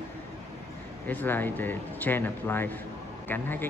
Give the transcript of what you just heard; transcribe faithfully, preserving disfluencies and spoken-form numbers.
It's like the chain of life. Cảnh hai.